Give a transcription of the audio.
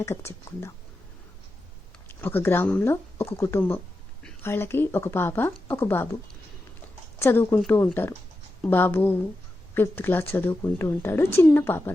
కథ చెప్పుకుందాం. ఒక గ్రామంలో ఒక కుటుంబం, వాళ్ళకి ఒక పాప ఒక బాబు చదువుకుంటూ ఉంటారు. బాబు 5th class చదువుకుంటూ ఉంటాడు, చిన్న పాప.